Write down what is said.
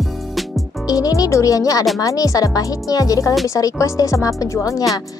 Ini nih duriannya ada manis, ada pahitnya, jadi kalian bisa request deh sama penjualnya.